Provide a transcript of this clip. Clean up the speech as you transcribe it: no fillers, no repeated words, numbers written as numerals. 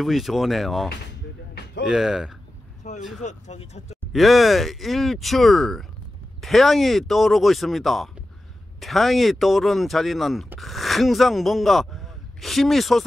기분이 좋으네요. 예. 저 여기서 저기 저쪽. 예, 일출 태양이 떠오르고 있습니다. 태양이 떠오르는 자리는 항상 뭔가 힘이 솟아.